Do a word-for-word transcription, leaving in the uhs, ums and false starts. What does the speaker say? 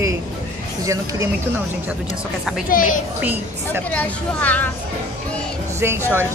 A Dudinha não queria muito não, gente. A Dudinha só quer saber de comer pizza. Eu queria churrasco, pizza. Gente, olha.